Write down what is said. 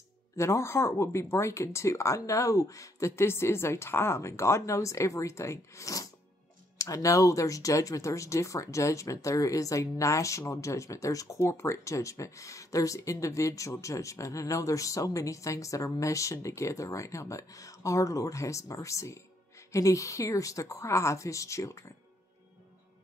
Then our heart will be breaking too. I know that this is a time, and God knows everything. I know there's judgment. There's different judgment. There is a national judgment. There's corporate judgment. There's individual judgment. I know there's so many things that are meshing together right now, but our Lord has mercy, and he hears the cry of his children.